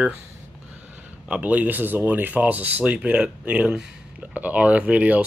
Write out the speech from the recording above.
I believe this is the one he falls asleep in RFVideo